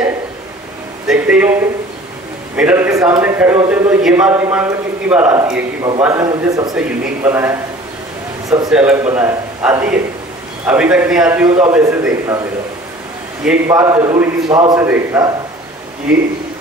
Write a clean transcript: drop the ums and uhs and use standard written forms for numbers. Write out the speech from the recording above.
देखते ही होंगे। मिरर के सामने खड़े होते हैं तो ये बात दिमाग में कितनी बार आती है कि भगवान ने मुझे सबसे यूनिक बनाया, सबसे अलग बनाया? आती है? अभी तक नहीं आती हो तो अब ऐसे देखना मिरर, एक बार जरूर इस भाव से देखना कि।